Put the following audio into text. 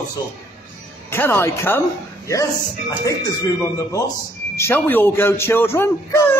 Can I come? Yes, I think there's room on the bus. Shall we all go, children?